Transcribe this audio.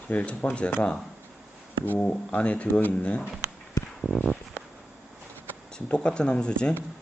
제일 첫 번째가 요 안에 들어있는 지금 똑같은 함수지?